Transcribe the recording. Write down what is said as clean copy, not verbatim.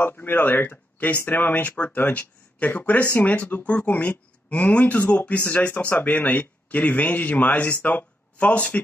Do primeiro alerta, que é extremamente importante, que é que o crescimento do Curcumim, muitos golpistas já estão sabendo aí que ele vende demais e estão falsificando.